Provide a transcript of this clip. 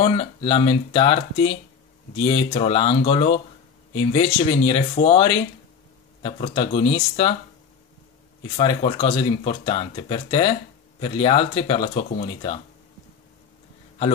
Non lamentarti dietro l'angolo e invece venire fuori da protagonista e fare qualcosa di importante per te, per gli altri, per la tua comunità.